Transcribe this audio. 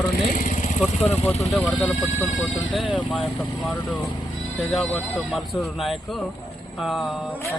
కొట్టుకొని పోతుంటే, వరదలు కొట్టుకొని పోతుంటే మా యొక్క కుమారుడు తేజావత్ మల్సూరు నాయక్.